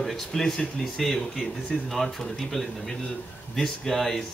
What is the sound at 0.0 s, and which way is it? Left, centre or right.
Speech, centre.